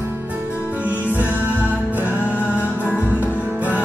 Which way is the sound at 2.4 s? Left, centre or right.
Left.